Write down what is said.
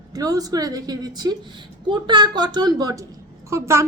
Close করে দেখিয়ে দিচ্ছি। কোটা কটন বডি, খুব দামি।